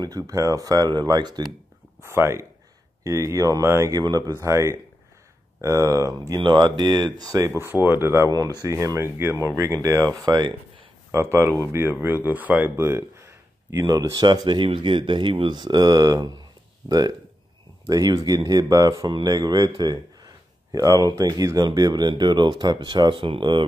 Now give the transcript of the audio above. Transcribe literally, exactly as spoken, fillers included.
Two pound fighter that likes to fight. He he don't mind giving up his height. Um, you know, I did say before that I wanted to see him and Guillermo Rigondeaux fight. I thought it would be a real good fight, but you know, the shots that he was getting, that he was uh, that that he was getting hit by from Negrete, I don't think he's gonna be able to endure those type of shots from uh,